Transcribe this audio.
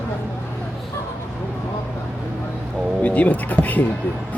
왜 니만 디카페인인데?